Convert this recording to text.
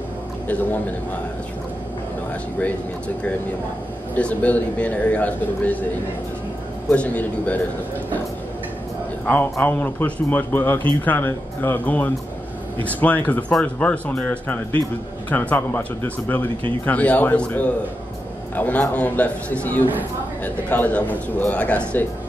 Is a woman in my eyes, for you know how she raised me and took care of me and my disability, being an area hospital visit, you know, just pushing me to do better and stuff like that. Yeah. I don't want to push too much, but can you kind of go and explain, because the first verse on there is kind of deep. You're kind of talking about your disability. Can you kind of explain what it is? When I left CCU at the college I went to, I got sick.